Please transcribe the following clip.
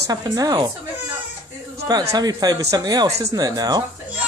What's happened now? It's about time you played with something else, isn't it now?